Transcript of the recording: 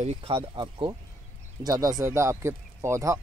जैविक खाद आपको ज़्यादा से ज़्यादा आपके पौधा।